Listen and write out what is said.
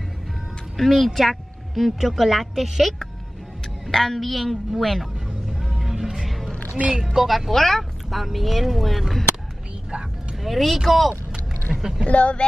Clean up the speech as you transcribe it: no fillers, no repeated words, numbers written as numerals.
Mi chocolate shake también bueno. Mi Coca-Cola también bueno. Rica. Rico. Lo.